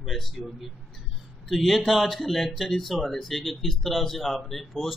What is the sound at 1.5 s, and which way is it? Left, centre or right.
Speech, centre.